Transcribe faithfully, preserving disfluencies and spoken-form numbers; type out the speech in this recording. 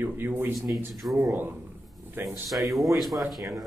You, you always need to draw on things, so you're always working, and.